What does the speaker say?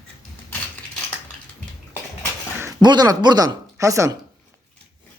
Buradan at buradan. Hasan.